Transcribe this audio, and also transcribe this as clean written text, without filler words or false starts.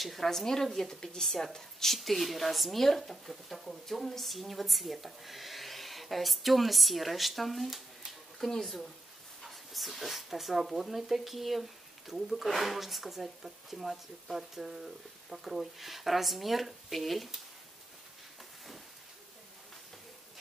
Их размеры где-то 54 размер, так, вот такого темно-синего цвета. Темно-серые штаны, к низу свободные такие, трубы, как бы можно сказать, под покрой. Размер L.